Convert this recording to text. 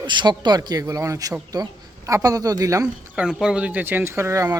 শক্ত আর কি, এগুলো অনেক শক্ত। আপাতত দিলাম, কারণ পরবর্তীতে চেঞ্জ করার আমার।